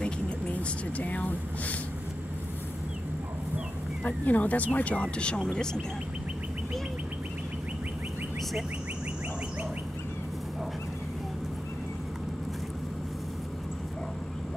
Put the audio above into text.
Thinking it means to down. But, you know, that's my job to show them it isn't that. Sit.